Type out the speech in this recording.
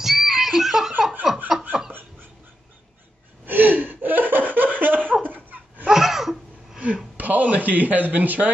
Palnicki has been trying